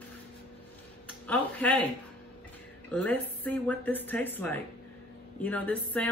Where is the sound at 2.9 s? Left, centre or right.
Centre.